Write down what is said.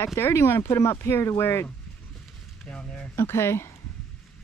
Back there, or do you want to put them up here to where it... Down there. Okay.